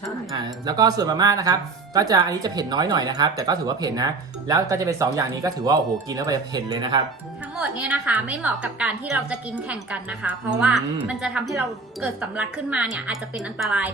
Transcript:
แล้วก็ส่วนมาม่านะครับ ก็จะอันนี้จะเผ็ดน้อยหน่อยนะครับ แต่ก็ถือว่าเผ็ดนะ แล้วก็จะเป็น 2 อย่างนี้ก็ถือว่าโอ้โหกินแล้วไปเผ็ดเลยนะครับ ทั้งหมดเนี่ยนะคะ ไม่เหมาะกับการที่เราจะกินแข่งกันนะคะ เพราะว่ามันจะทำให้เราเกิดสำลักขึ้นมาเนี่ยอาจจะเป็นอันตราย